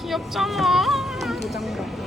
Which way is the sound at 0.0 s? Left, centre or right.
Centre.